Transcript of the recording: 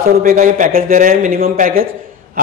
रुपये का ये पैकेज दे रहे हैं, मिनिमम पैकेज।